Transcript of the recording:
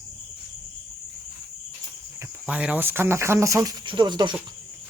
একটা পায়ের আওয়াজ, কান্নার সাউন্ড শুনতে পাচ্ছি দর্শক।